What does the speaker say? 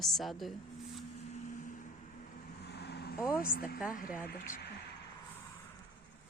Розсадою. Ось така грядочка.